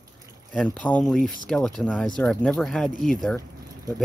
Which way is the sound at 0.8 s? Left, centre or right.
Centre.